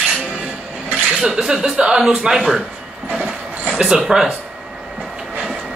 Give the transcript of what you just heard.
This is the new sniper. It's suppressed.